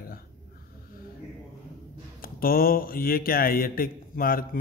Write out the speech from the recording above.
तो ये क्या है, ये टिक मार्क।